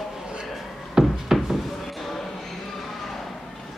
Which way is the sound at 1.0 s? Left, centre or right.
Centre.